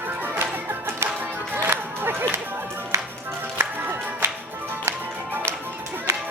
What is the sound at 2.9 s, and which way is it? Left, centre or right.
Music, right.